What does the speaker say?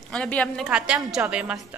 और अभी हमने खाते हैं हम जवे मस्त।